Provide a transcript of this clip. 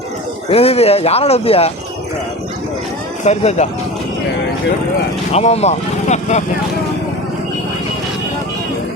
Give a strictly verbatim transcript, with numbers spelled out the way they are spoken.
என்ன இது யாரோட வந்தியா? சரி சரிக்கா. ஆமாம் ஆமாம்.